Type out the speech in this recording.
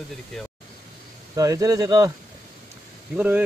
보여드릴게요. 자, 예전에 제가 이거를